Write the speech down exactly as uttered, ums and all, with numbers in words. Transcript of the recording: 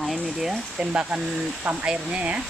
Nah, ini dia tembakan pam airnya ya.